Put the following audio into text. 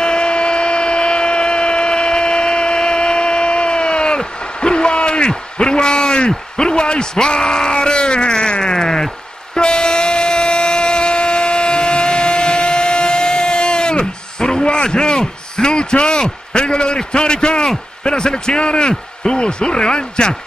Uruguay, Uruguay, Uruguay, Suárez. ¡Gol! Uruguayo, Lucho, el goleador histórico de la selección, tuvo su revancha.